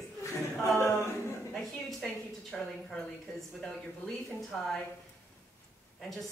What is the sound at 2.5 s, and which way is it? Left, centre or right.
A woman's voice, centre.